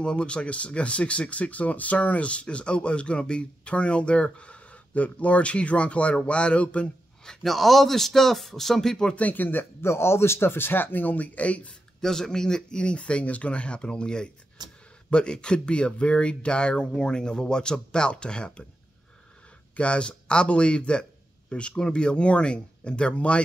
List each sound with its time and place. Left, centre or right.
0.0 s speech: left
7.4 s speech: centre
9.1 s speech: left
12.0 s speech: centre
19.8 s speech: left